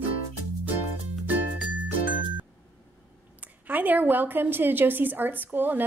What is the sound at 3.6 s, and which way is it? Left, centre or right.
A woman's voice, right.